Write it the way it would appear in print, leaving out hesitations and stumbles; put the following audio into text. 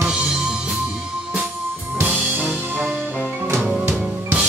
Me.